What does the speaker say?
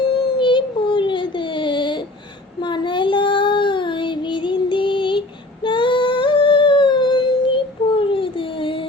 இப்பொழுது, மணலாய் விரிந்தேன் நான் இப்பொழுது.